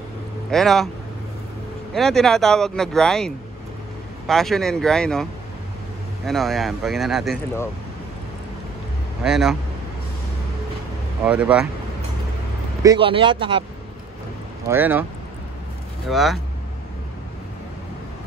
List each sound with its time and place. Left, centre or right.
0.5 s speech: centre
2.0 s speech: centre
9.2 s speech: centre
11.2 s speech: centre
12.8 s speech: centre
14.7 s speech: centre
16.1 s speech: centre